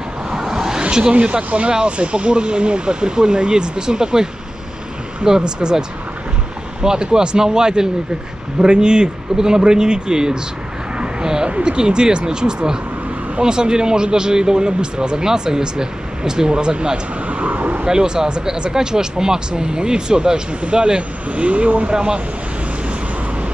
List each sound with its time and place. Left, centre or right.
0.3 s vehicle: centre
0.8 s a sound: right
1.1 s speech: right
11.0 s a sound: right
11.5 s speech: right
17.3 s a sound: right
17.8 s speech: right
21.3 s speech: right
21.9 s speech: right